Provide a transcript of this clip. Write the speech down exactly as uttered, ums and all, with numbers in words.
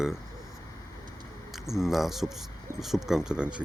na sub, subkontynencie.